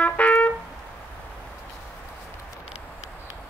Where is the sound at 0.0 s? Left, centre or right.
Centre.